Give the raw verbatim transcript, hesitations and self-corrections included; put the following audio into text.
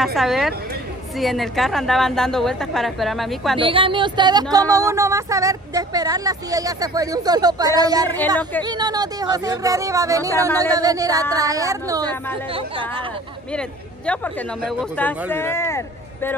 A saber si en el carro andaban dando vueltas para esperarme a mí cuando... Díganme ustedes cómo no, no, uno va a saber de esperarla si ella se fue de un solo para allá arriba que... y no nos dijo si Freddy iba a venir no o no iba a venir a traernos. No sea maleducada. Miren, yo porque no me gusta hacer, pero...